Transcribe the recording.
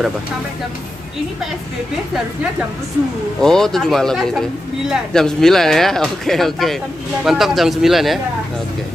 Berapa? Sampai jam ini PSBB seharusnya jam 7. Oh, 7 malam itu ya. Jam 9. Jam 9 ya. Oke. Mentok jam 9 ya. Oke.